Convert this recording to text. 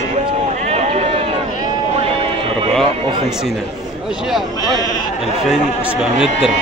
54,000، 2700 درهم.